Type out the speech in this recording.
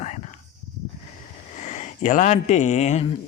ఆయన. ఎలా అంటే